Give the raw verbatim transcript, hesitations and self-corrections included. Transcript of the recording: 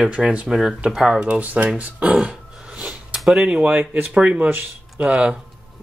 Transmitter to power those things. But anyway, it's pretty much uh,